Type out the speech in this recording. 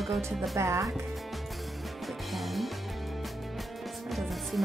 Go to the back if it can. This one doesn't seem